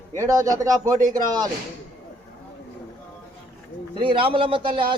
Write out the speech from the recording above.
ఏడవ జతగా పోటీకి రావాలి. శ్రీ రాములమ్మ తల్లి.